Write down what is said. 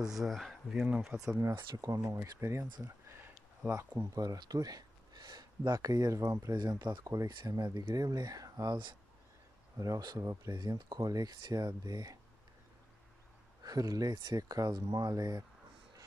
Vin în fața dumneavoastră cu o nouă experiență la cumpărături. Dacă ieri v-am prezentat colecția mea de greble, azi vreau să vă prezint colecția de hârlețe, cazmale.